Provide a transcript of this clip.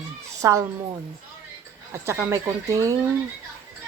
Salmon. At saka may konting